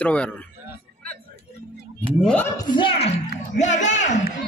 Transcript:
thrower. Whoops! Gaga!